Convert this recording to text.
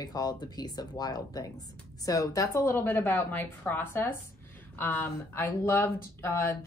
Called The Peace of Wild Things. So that's a little bit about my process. I loved